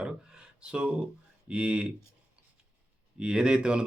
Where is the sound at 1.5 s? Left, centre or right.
Centre.